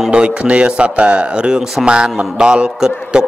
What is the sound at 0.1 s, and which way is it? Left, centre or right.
A man's voice, centre.